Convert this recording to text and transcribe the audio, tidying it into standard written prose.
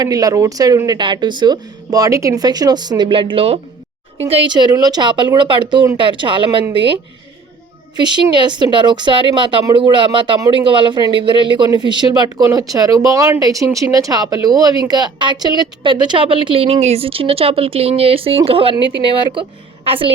ఇలా road side ఉండే tattoos బాడీకి ఇన్ఫెక్షన్ వస్తుంది బ్లడ్లో. ఇంకా ఈ చెరువులో చేపలు కూడా పడుతూ ఉంటారు చాలామంది, ఫిషింగ్ చేస్తుంటారు. ఒకసారి మా తమ్ముడు ఇంకా వాళ్ళ ఫ్రెండ్ ఇద్దరు వెళ్ళి కొన్ని ఫిష్లు పట్టుకొని వచ్చారు. బాగుంటాయి చిన్న చిన్న చేపలు అవి. ఇంకా యాక్చువల్గా పెద్ద చేపలు క్లీనింగ్ ఈజీ, చిన్న చేపలు క్లీన్ చేసి ఇంకా అవన్నీ తినే వరకు అసలు.